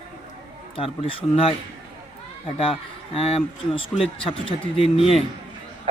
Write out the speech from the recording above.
তারপরে সন্ধ্যায় একটা স্কুলের ছাত্রছাত্রীদের নিয়ে।